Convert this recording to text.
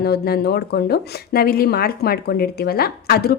ಅನ್ನೋದನ್ನ ನೋಡಿಕೊಂಡು ನಾವಿಲ್ಲಿ ಮಾರ್ಕ್ ಮಾಡ್ಕೊಂಡಿರ್ತೀವಲ್ಲ, ಅದ್ರ.